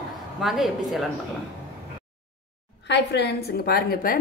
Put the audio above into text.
வாங்க எப்படி செய்யலாம்னு பார்க்கலாம். ஹாய் ஃப்ரெண்ட்ஸ், இங்கே பாருங்கள், இப்போ